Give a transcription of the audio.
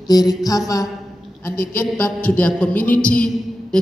They recover and they get back to their community. They